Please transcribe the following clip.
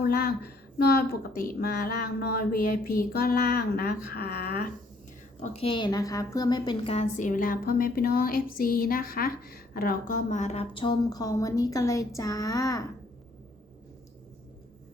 ล่างนอยปกติมาล่างนอย VIP ก็ล่างนะคะ โอเคนะคะ เพื่อไม่เป็นการเสียเวลาพ่อแม่พี่น้อง FC นะคะ เราก็มารับชมของวันนี้กันเลยจ้า